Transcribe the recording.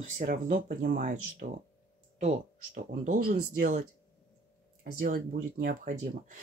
Все равно понимает, что то, что он должен сделать, сделать будет необходимо.